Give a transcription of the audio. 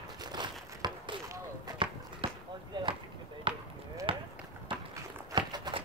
On dirait.